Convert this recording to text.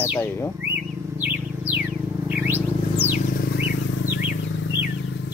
Aí, viu?